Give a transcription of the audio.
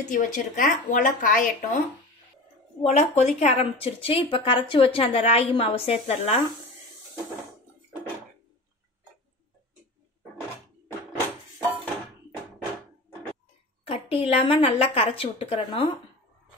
ஊற்றி வச்சுருக்கேன். ஒலை காயட்டும். ஒலை கொதிக்க ஆரம்பிச்சிருச்சு. இப்போ கரைச்சி வச்ச அந்த ராகி மாவை சேர்த்துடலாம். கட்டி இல்லாமல் நல்லா கரைச்சி விட்டுக்கிறணும்.